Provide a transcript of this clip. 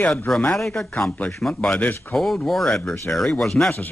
A dramatic accomplishment by this Cold War adversary was necessary.